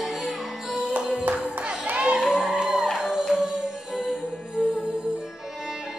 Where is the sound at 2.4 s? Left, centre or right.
Centre.